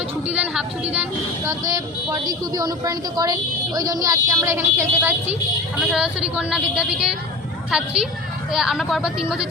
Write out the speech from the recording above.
ছুটি দেন, হাফ ছুটি দেন, অতএব বড়দি খুবই অনুপ্রাণিত করেন। ওই জন্যই আজকে আমরা এখানে খেলতে পারছি। আমরা সরাসরি কন্যা বিদ্যাপীঠের ছাত্রী। আমরা পরপর 3 বছর।